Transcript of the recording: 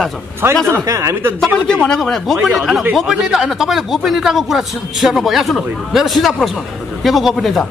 छैन, हामी त तपाईँले के भनेको भने गोपनीयता होइन, तपाईँले गोपनीयताको कुरा छेड्नु भयो। यहाँ सुन्नुहोस्, मेरो सिधा प्रश्न, के को गोपनीयता?